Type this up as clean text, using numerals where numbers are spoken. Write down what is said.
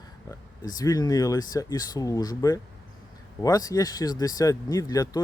Звільнилися із служби, у вас є 60 днів для того,